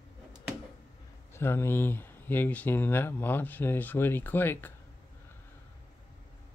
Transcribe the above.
It's only using that much and it's really quick.